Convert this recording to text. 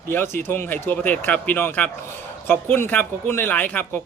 เดี๋ยวสีธงให้ทั่วประเทศครับพี่น้องครับ ขอบคุณครับขอบคุณหลายๆครับขอบ